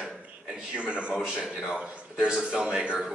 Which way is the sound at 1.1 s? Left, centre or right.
Centre.